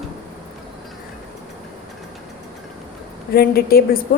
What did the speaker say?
2 table spoon.